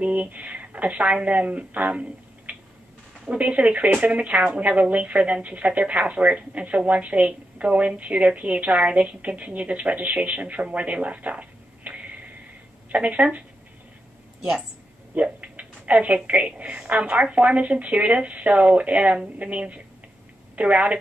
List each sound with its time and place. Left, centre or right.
0.0 s a woman's voice: right
15.4 s a sound: right
16.3 s a woman's voice: right